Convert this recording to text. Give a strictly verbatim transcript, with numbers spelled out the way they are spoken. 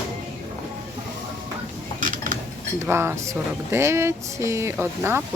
два сорок дев'ять і одна.